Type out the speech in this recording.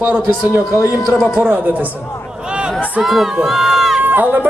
Пару пісеньок, але їм треба порадитися. Секунду. Але ми.